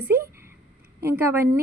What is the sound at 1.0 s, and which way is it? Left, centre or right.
Speech, centre.